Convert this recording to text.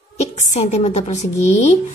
X cm persegi.